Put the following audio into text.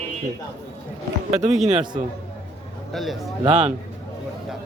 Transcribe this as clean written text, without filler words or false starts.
তুমি কিনে আসছো ধান?